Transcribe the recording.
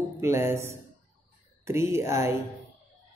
Plus 3i.